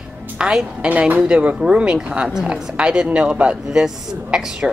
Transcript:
I knew there were grooming contacts. I didn't know about this extra.